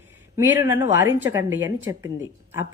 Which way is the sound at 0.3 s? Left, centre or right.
Centre.